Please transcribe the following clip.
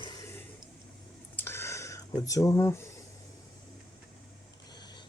Оцього.